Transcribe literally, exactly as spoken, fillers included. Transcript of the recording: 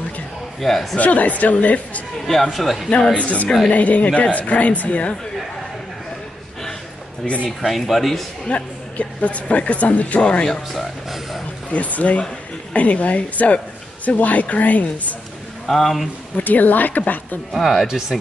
Okay. Yeah. So, I'm sure they still lift. Yeah, I'm sure they can carry No one's some, like, no, discriminating against no. cranes here. Have you got any crane buddies? No, get, let's focus on the drawing. Yep, sorry. Obviously. Anyway, so so why cranes? Um, What do you like about them? Ah, I just think.